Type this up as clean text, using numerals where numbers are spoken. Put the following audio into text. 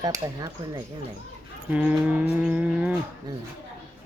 กลับไปหาเพิ่นได้จังได อืม นั่นล่ะ